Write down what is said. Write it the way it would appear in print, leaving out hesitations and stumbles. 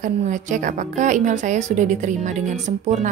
Akan mengecek apakah email saya sudah diterima dengan sempurna.